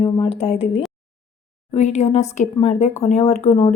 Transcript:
ಮಾಡ್ತಾ ಇದ್ದೀವಿ. ವಿಡಿಯೋನ ಸ್ಕಿಪ್ ಮಾಡದೆ ಕೊನೆಯವರೆಗೂ ನೋಡಿ.